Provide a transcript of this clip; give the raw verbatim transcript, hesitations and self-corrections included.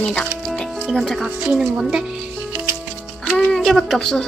네, 이건 제가 아끼는 건데 한 개밖에 없어서.